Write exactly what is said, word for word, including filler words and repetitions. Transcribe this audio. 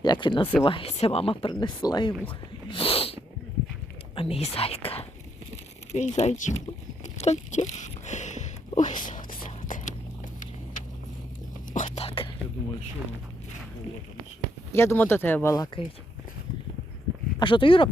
Як він називається, мама принесла йому. А мій зайка. Мій зайчик. Так тяжко. Ой, так, так. Отак. Я думаю, що було там ще. Я думаю, до тебе балакають. А що то Юра?